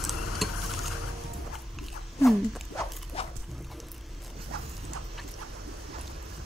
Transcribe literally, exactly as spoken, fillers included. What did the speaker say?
Hmm.